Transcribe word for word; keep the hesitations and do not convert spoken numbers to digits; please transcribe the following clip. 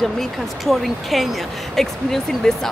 Jamaicans touring Kenya, experiencing the